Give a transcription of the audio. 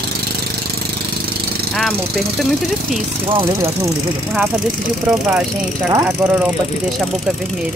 Ah, amor, pergunta é muito difícil. O Rafa decidiu provar, gente, a gororoba que deixa a boca vermelha.